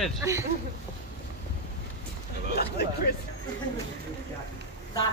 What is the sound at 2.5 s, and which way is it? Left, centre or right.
Speech, left.